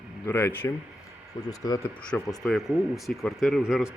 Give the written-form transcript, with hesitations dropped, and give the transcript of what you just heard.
До речі, хочу сказати, що по стояку усі квартири вже